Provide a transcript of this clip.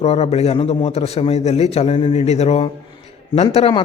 ಶುಕ್ರವಾರ ಬೆಳಗ್ಗೆ 11:30ರ ಸಮಯದಲ್ಲಿ ಚಾಲನೆ ನೀಡಿದರು. ನಂತರ.